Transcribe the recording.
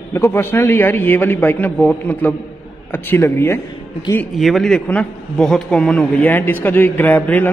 मेरे को पर्सनली यार ये वाली बाइक ना बहुत मतलब अच्छी लग रही है, क्योंकि ये वाली देखो ना बहुत कॉमन हो गई है। एंड इसका जो एक ग्रैब रेल है।